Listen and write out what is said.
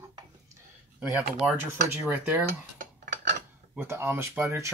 And we have the larger Fridgie right there with the Amish butter